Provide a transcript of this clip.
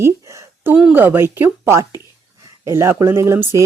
தூங்க வைக்கும் பாட்டி. எல்லா குழந்தைகளும்.